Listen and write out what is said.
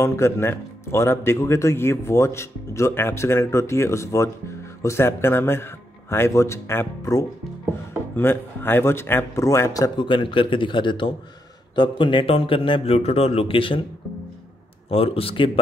On करना है और आप देखोगे तो ये वॉच जो ऐप से कनेक्ट होती है उस ऐप का नाम है high watch app pro. मैं high watch app pro app से आपको कनेक्ट करके दिखा देता हूँ। तो आपको नेट ऑन करना है, ब्लूटूथ और लोकेशन, और उसके